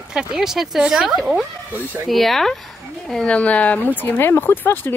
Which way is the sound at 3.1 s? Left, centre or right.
Centre.